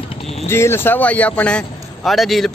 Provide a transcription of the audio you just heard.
झील सब आई अपने आड़े झील।